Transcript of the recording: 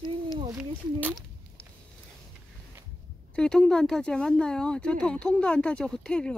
주인님 어디 계시니? 저기 통도 안타지아 맞나요? 저 네. 통도 안타지아 호텔.